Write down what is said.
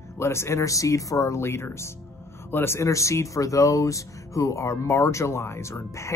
Let us intercede for our leaders. Let us intercede for those who are marginalized or in pain.